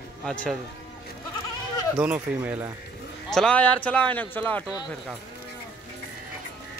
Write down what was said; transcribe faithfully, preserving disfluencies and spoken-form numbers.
अच्छा, दोनों फीमेल हैं। चला यार, चला इन्हें, चला टोर फिर का।